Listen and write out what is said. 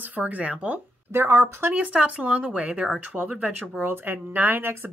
For example, there are plenty of stops along the way. There are 12 adventure worlds and 9 exhibitions.